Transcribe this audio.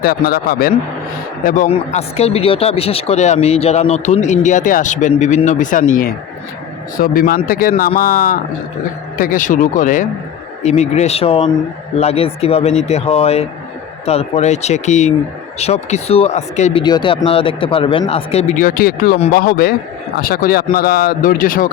আপনারা পাবেন। এবং আজকের ভিডিওটা বিশেষ করে আমি যারা নতুন ইন্ডিয়াতে আসবেন বিভিন্ন ভিসা নিয়ে, সো বিমান থেকে নামা থেকে শুরু করে ইমিগ্রেশন, লাগেজ কীভাবে নিতে হয়, তারপরে চেকিং, সব কিছু আজকের ভিডিওতে আপনারা দেখতে পারবেন। আজকের ভিডিওটি একটু লম্বা হবে, আশা করি আপনারা ধৈর্য সহকারে।